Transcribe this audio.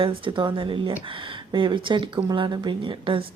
Taste തോന്നലില്ല. വേവിച്ചടിക്കുമ്പോഴാണ് പിന്നെ taste.